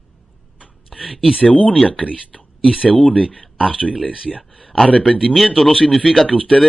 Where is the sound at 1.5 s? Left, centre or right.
Left.